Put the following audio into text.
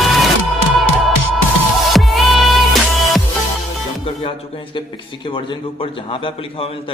Jump करके आ चुके हैं इसके पिक्सी के वर्जन के ऊपर, जहाँ पे आपको लिखा हुआ मिलता है।